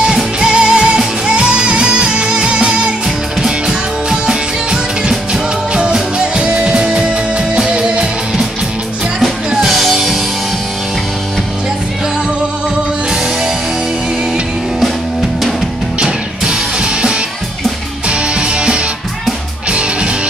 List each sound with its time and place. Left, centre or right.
0.0 s music: centre
9.7 s music: centre
16.0 s music: right